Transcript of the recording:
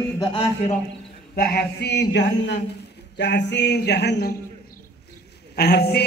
The akhirah, that have seen Jahannam, that have seen Jahannam, and have seen.